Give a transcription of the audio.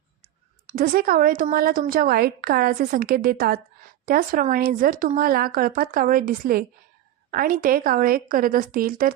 जसे कावळे तुम्हाला तुमच्या वाईट काळाचे संकेत देतात, त्याचप्रमाणे जर तुम्हाला कळपात कावळे दिसले आणि ते कावळे करत असतील तर.